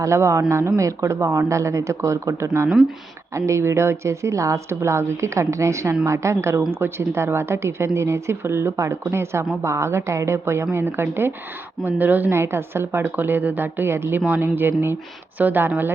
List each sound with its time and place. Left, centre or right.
0.0 s speech: right
4.7 s a woman's voice: right
12.3 s a woman's voice: right